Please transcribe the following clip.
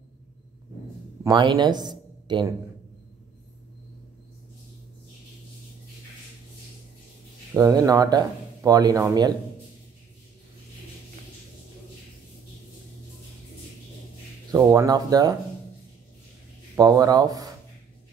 minus 10. So வந்து not a polynomial. So one of the power of